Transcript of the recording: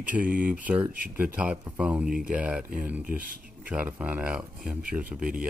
YouTube, search the type of phone you got and just try to find out. I'm sure it's a video.